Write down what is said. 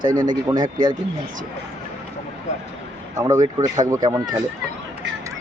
চাইনে নাকি কোনো এক প্লেয়ারকে নিয়ে আসছে। আমরা ওয়েট করে থাকবো কেমন খেলে।